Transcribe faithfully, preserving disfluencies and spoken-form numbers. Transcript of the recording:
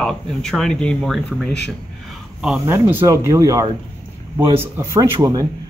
And I'm trying to gain more information. Uh, Mademoiselle Gilliard was a French woman.